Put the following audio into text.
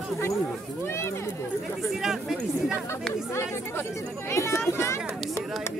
Με τη σειρά, με τη σειρά, με τη σειρά.